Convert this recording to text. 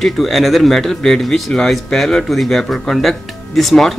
To another metal plate which lies parallel to the vapor conduct. The smart